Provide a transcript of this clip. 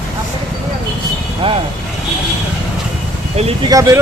হ্যাঁ, এই লিপিকা বেরো।